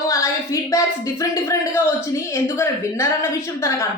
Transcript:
అలాగే feedbacks different different గా వచ్చినాయి. ఎందుకని విన్నర్ అన్న విషయం తనకు.